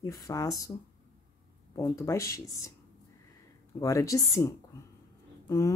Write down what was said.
E faço ponto baixíssimo. Agora, de 5. 1,